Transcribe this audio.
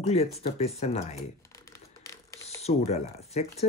Jetzt da besser nei. So, da, seht ihr?